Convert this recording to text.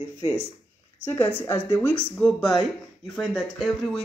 Face. So you can see as the weeks go by, you find that every week.